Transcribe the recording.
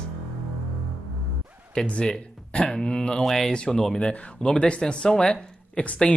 Quer dizer, não é esse o nome, né? O nome da extensão é Extension.